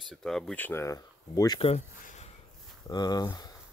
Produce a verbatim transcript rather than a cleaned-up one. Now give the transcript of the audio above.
Это обычная бочка.